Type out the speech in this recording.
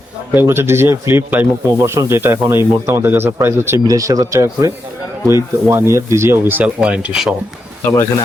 এগুলো হচ্ছে DJI flip Flymo pro version, যেটা এখন এই মুহূর্তে আমাদের কাছে প্রাইস হচ্ছে 82,000 টাকা করে with 1 year DJI official warranty সহ। তারপর এখানে।